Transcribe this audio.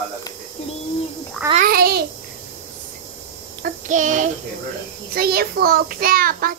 Please guys. Okay, so ये focus है आपा।